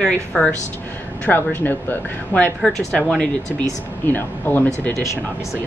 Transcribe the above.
Very first Traveler's Notebook. When I purchased, I wanted it to be, you know, a limited edition, obviously.